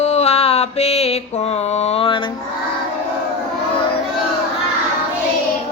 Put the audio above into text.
આપે કોણ?